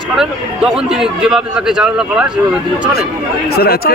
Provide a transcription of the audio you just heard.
করেন, তখন তিনি যেভাবে তাকে চালনা করা হয় সেভাবে তিনি চলেন। স্যার, আজকে।